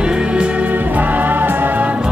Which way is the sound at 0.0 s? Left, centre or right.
Centre.